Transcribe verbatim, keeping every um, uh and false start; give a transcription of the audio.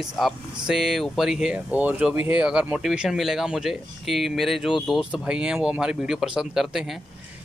आपसे ऊपर ही है। और जो भी है, अगर मोटिवेशन मिलेगा मुझे कि मेरे जो दोस्त भाई हैं वो हमारी वीडियो पसंद करते हैं।